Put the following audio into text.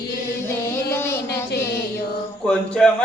ఏదైనా చేయు. కొంచెం.